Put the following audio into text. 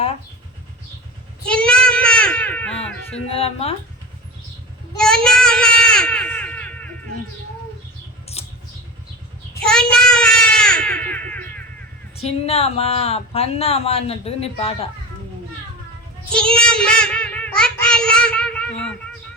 చిన్నమ్మ. చిన్నమ్మ. చిన్నామా పన్నామా అన్నట్టు నీ పాట. చిన్నమ్మ.